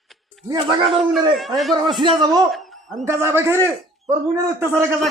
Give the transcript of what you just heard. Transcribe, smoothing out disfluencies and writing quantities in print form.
নিয়ে জায়গা তোর বোনের, একবার আমার সিরা যাবো। আমি গাঁজা বাই খাই রে, তোর বোনের অত্যাচারে গাঁজা।